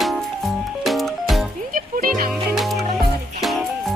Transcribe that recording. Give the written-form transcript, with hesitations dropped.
இங்க புடி, நம்ம என்ன சொல்றோம்.